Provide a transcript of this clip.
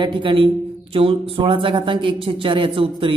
या ठिकाणी 16चा घातांक 1/4 याचं उत्तर.